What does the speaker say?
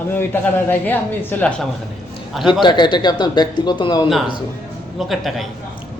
আমি ওই টাকাটা রেখে আমি চলে আসলাম এখানে। আসার পরে কি টাকা? এটা কি আপনার ব্যক্তিগত না অন্য না, কিছু? লোকের টাকাই।